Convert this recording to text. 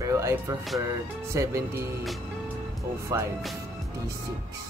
Pero I prefer 7005 T6.